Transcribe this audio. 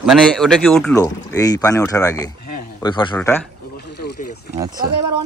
মানে ওটা কি উঠলো এই পানি ওঠার আগে? হ্যাঁ। ওই ফসলটা? ওই ফসলটা উঠে গেছে। আচ্ছা।